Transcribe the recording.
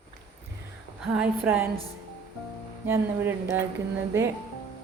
Hi friends, ഞാൻ ഇന്നിവിടെ ഉണ്ടാക്കുന്നത്.